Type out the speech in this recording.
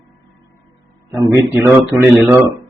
நம் வீட்டிலோ தொழிலிலோ.